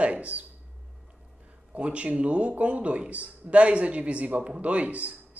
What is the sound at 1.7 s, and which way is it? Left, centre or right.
Speech, right.